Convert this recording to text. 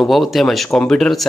અનુભવ તેમજ કોમ્પ્યુટર.